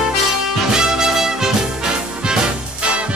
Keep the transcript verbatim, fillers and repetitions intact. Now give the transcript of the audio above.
(no speech)